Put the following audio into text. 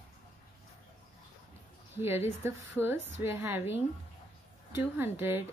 Here is the first, we are having 200.